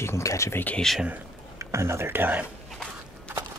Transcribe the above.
You can catch a vacation another time.